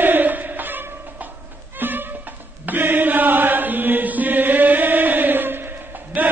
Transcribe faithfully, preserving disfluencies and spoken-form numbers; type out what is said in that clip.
بالعقل شيء.